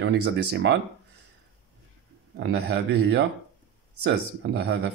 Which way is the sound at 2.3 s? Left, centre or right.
Right.